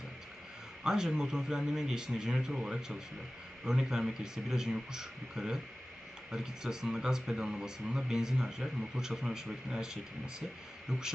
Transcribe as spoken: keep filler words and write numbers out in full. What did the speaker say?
Yaptık. Ancak motorun frenlemeye geçtiğinde jeneratör olarak çalışırlar. Örnek vermek gerekirse bir aracın yokuş yukarı hareketi sırasında gaz pedalına basıldığında benzin harcar, motor çalışma ve şebekeden enerji çekilmesi. Yokuş.